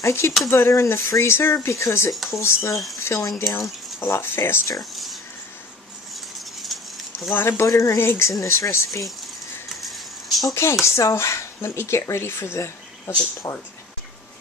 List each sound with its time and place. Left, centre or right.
0.0 s speech: left
4.0 s speech: left
4.9 s a sound: centre
6.7 s a sound: centre
7.3 s speech: left
7.6 s speech: left
8.0 s speech: left
8.3 s speech: left
9.8 s vehicle: centre
10.5 s speech: left
13.4 s speech: left